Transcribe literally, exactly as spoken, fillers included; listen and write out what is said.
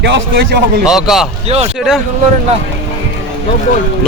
হ কা। এটা?